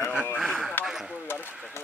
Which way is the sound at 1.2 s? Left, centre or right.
Left.